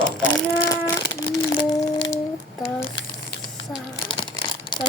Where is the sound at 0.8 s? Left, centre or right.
Centre.